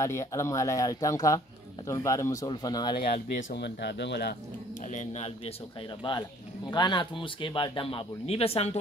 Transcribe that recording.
Ali ye, Alamaa Ala ye ali tanka. Atolu baariŋ musoolu fanaŋ, Ala ye ali bee so mantaa beŋo la, Ala ye n niŋ ali bee so kayira baa la. N kana tu musu keebaalu dammaa bulu. Niŋ i be santo.